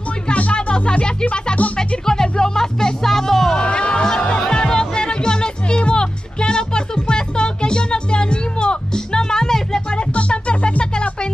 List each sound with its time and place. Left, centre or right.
0.3 s music: left
0.6 s music: left
1.6 s music: left
2.2 s music: left
3.5 s music: left
4.0 s music: left
9.8 s music: left